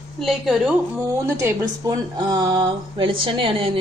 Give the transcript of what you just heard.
ഇതിലേക്കൊരു 3 table spoon വെളിച്ചെണ്ണയാണ് ഞാൻ